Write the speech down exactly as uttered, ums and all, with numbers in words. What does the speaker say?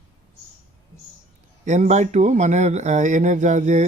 N by two মানে N এর যা যে।